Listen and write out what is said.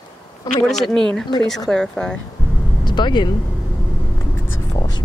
What does it mean? Please clarify. It's bugging. I think it's a false.